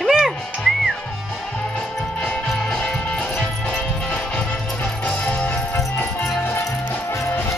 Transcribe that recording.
Come here.